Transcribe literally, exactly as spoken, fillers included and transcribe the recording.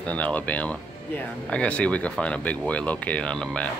In Alabama. Yeah. I gotta see if we can find a big boy located on the map.